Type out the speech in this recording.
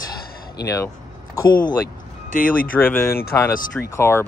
You know, cool, like daily driven kind of street car.